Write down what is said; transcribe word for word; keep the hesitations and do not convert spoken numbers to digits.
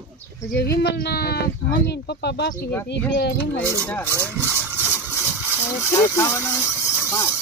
જે વિમલના મમ્મી ને પપ્પા બાકી છે, એ બે વિમલ લઈ ગયા. હવે કૃષ્ણ. ખાવાના પાંચ.